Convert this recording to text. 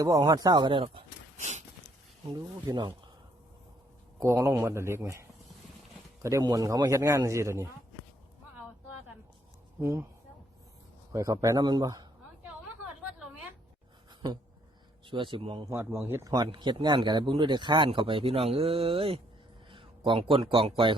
บ่เอาฮอดเช้าก็ได้หรอก ดูพี่น้อง กองลงหมดแล้วเหล็กไหม ก็ได้มวนเขามาเฮ็ดงานจังซี่เดี๋ยวนี้ มาเอาตัวกัน ข่อยเข้าไปนำมันบ่ เอาเจ้ามาฮอดรถแล้วแม่ ชั่วสิมองฮอดมองเฮ็ดฮอดเฮ็ดงานกันแล้วเบิ่งดูได้ค้านเข้าไปพี่น้องเอ้ย กองก้นกองไกว